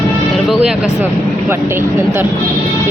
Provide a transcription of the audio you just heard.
तर बघूया कसं वाटतंय नंतर.